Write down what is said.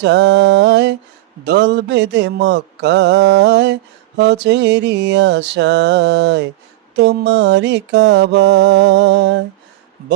যায় দল বেঁধে মক্কায় হজেরই আশায় তোমারই কাবায়।